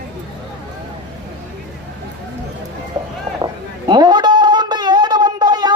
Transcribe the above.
మూడో రౌండ్ 750.